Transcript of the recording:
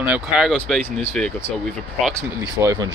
Now, cargo space in this vehicle, so we've approximately 500